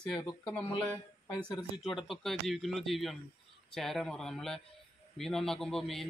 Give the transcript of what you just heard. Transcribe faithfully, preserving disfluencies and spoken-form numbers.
അതൊക്കെ നമ്മളെ പരിസരത്ത് ചുറ്റുവട്ടത്തൊക്കെ ജീവിക്കുന്ന ഒരു ജീവിയാണ് ചേര എന്ന് പറയുന്നത്. നമ്മളെ മീൻ നന്നാക്കുമ്പോൾ മീൻ.